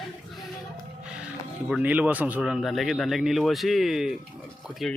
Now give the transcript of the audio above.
ఇప్పుడు నీళ్ళు పోస్తాం చూడండి. దాంట్లోకి నీళ్ళు పోసి కొద్దిగా.